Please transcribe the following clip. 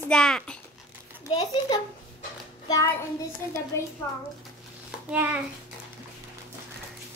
That? This is the bat and this is the baseball. Yeah.